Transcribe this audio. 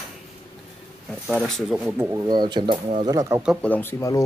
Và được sử dụng một bộ chuyển động rất là cao cấp của dòng Shimano.